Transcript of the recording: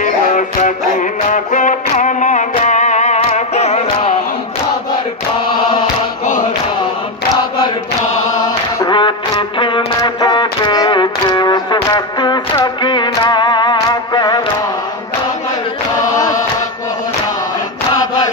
सकीना को थामागा कोहराम रोती थी मुझे देख उस वक्त सकीना कोहराम।